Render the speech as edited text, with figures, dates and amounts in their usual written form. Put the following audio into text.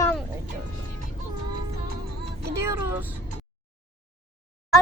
Gidiyoruz.